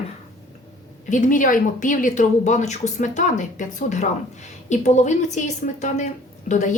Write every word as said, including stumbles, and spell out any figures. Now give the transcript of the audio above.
Відміряємо півлітрову баночку сметани п'ятсот грам і половину цієї сметани додаємо.